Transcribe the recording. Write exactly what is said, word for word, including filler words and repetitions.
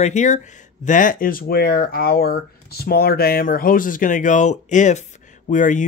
Right here, that is where our smaller diameter hose is gonna go if we are using.